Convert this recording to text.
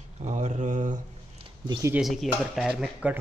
और देखिए जैसे कि अगर टायर में कट।